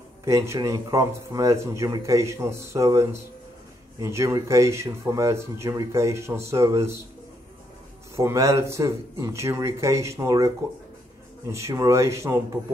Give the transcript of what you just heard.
Pension in Crompton formality in jurisdictional servants, in jurisdiction formality in jurisdictional service, formative in jurisdictional record, in simulational.